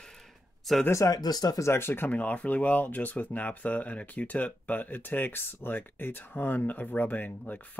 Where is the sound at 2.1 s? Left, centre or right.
Left.